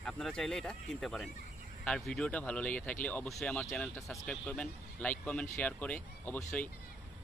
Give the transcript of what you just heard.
আপনারা চাইলে এটা কিনতে পারেন। আর ভিডিওটা ভালো লেগে থাকলে অবশ্যই আমার চ্যানেলটা সাবস্ক্রাইব করবেন, like comment share করে অবশ্যই।